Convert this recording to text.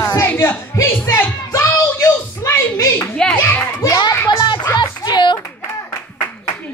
Savior. He said, though you slay me, yet will I trust you.